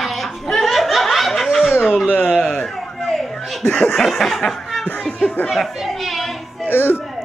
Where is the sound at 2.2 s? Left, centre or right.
Centre.